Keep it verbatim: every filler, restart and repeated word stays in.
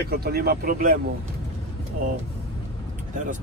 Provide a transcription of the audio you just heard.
To nie ma problemu. O, teraz.